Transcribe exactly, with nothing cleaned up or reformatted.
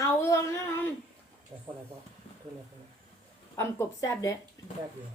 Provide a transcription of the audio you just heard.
เอาเรื่องนะ แต่คนอะไรก็ขึ้นเลยขึ้นเลย อำกบแซ่บเด้ แซ่บอยู่